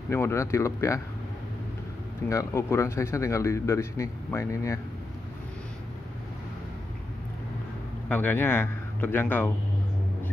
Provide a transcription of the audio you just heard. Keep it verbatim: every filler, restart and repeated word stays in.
Ini modelnya tilep ya. Tinggal ukuran size-nya tinggal di, dari sini maininnya. Harganya terjangkau.